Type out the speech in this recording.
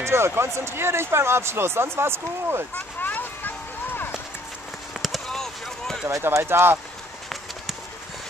Konzentrier dich beim Abschluss, sonst war's gut. Weiter, weiter, weiter.